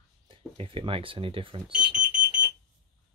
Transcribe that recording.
if it makes any difference.